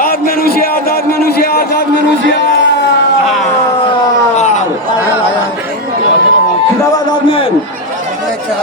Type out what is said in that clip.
জাজম্যান হুঁশিয়ার, জাজম্যান হুঁশিয়ার, জাজম্যান হুঁশিয়ার। কিতাবা জাজম্যান।